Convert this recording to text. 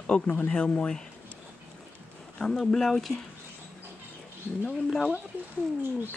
Ook nog een heel mooi ander blauwtje. Nog een blauwe. Oeh,